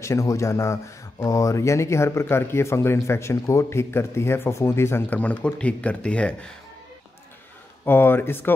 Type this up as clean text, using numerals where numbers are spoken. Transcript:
हो जाना, और यानी कि हर प्रकार की ये फंगल इन्फेक्शन को ठीक करती है, फफूंदी संक्रमण को ठीक करती है। और इसका